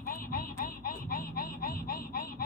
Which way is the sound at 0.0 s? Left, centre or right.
Left.